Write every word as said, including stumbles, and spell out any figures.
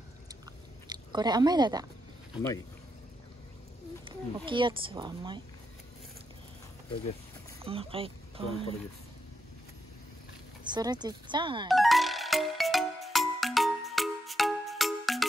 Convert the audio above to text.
これ甘いだだ。甘い。大きいやつは甘い。これです。お腹いっぱい。これです。それちっちゃい。